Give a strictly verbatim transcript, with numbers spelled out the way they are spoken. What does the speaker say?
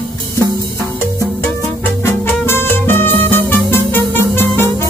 (no speech)